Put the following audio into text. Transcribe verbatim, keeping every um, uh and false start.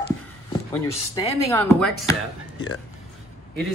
When you're standing on the Weck step, Yeah. it is.